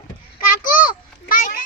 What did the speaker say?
काकू, बाय.